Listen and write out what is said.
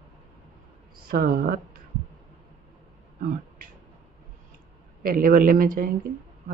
7 8। पहले वाले में जाएंगे।